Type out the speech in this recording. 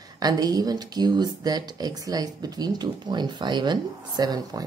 And the event Q is that x lies between 2.5 and 7.5.